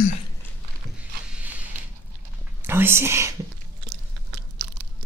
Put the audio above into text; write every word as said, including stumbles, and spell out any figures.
美味しい。